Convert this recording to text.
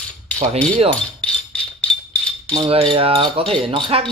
Khỏi phải nghĩ rồi. Mọi người có thể nó khác.